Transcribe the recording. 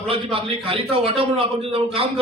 फुलाची पाकळी, खारीचा वाटा म्हणून आपण तिथे जाऊन काम.